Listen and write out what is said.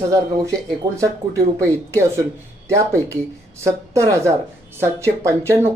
959 कोटी रुपये इतके असून त्यापैकी 70,795.